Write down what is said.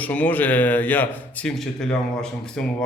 Що може, я всім вчителям вашим, всьому.